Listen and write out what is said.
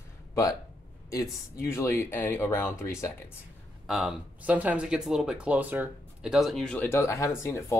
But it's usually around 3 seconds. Sometimes it gets a little bit closer. It doesn't usually, it does. I haven't seen it fall.